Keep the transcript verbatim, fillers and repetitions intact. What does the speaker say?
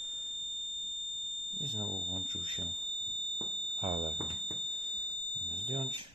I znowu włączył się alarm. Możemy zdjąć.